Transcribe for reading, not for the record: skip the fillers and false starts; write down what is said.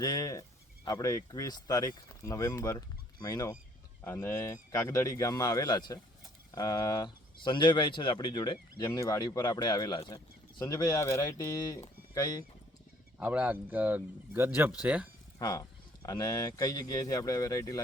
જે આપણે 21 તારીખ નવેમ્બર મહિનો અને કાગદડી ગામમાં આવેલા છે. સંજયભાઈ છે આપણી જોડે, જેમની વાડી ઉપર આપણે આવેલા છે. સંજયભાઈ, આ વેરાયટી કઈ? આપણે આ ગજબ છે. હા, અને કઈ જગ્યાએથી આપણે વેરાયટી?